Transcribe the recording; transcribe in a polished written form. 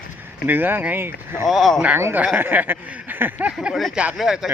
เนื้อไง อ๋อ หนัง บริจาคเลือดก็